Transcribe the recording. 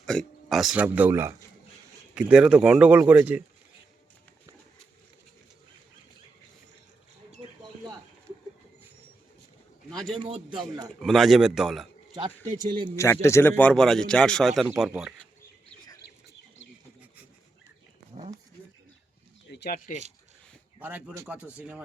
আশরাফ দৌলা, কিন্তু এরা তো গন্ডগোল করেছে। নাজেমুদ্দৌলা। নাজেমের দৌলা। চারটে ছেলে। চারটে ছেলে পরপর আছে, চার শয়তান পরপর। এই চারটে। বারুইপুরে কত সিনেমা।